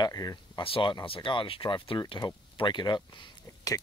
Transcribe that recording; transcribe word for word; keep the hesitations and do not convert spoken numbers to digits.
Out here, I saw it and I was like, oh, I'll just drive through it to help break it up. Kicked.